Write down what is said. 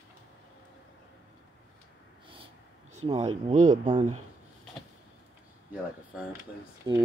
Smell like wood burning. Yeah, like a fireplace.